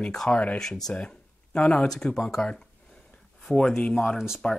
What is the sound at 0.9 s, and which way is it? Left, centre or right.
Speech, centre.